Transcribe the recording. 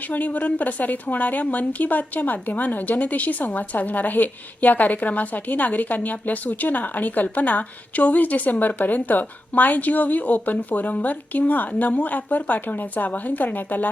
आकाशवाणीवरून प्रसारित होणाऱ्या मन की बातच्या माध्यमानं जनतेशी संवाद साधणार आहे. या कार्यक्रमासाठी नागरिकांनी आपल्या सूचना आणि कल्पना 24 डिसेंबरपर्यंत MyGov open फोरमवर किंवा नमो ॲपवर पाठवण्याचं आवाहन करण्यात आलं.